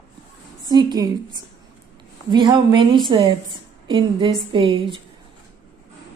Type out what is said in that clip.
See kids, we have many shapes in this page.